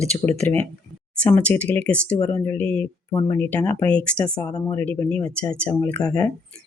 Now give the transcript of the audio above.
வச்சு கொடுத்துருவேன். சமைச்சிக்கிட்டு கெஸ்ட்டு வரும்னு சொல்லி ஃபோன் பண்ணிட்டாங்க. அப்புறம் எக்ஸ்ட்ரா சாதமும் ரெடி பண்ணி வச்சாச்சு அவங்களுக்காக.